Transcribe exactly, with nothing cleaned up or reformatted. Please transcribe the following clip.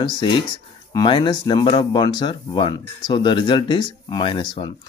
Six minus number of bonds are one. So the result is minus one.